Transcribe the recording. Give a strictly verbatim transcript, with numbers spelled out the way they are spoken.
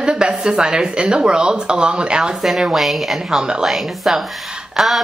The best designers in the world, along with Alexander Wang and Helmut Lang. So, um,